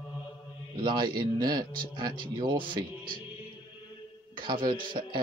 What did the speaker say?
lie inert at your feet, covered forever.